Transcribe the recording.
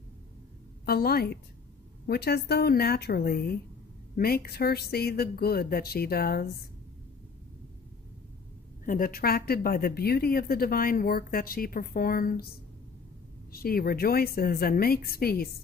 A light which, as though naturally, makes her see the good that she does. And attracted by the beauty of the divine work that she performs, she rejoices and makes feast.